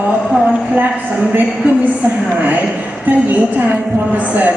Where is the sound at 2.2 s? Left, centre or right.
Right.